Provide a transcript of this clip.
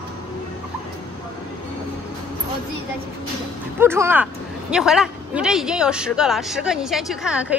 我自己再去充一下。不充了，你回来，你这已经有10个了，10个你先去看看可以。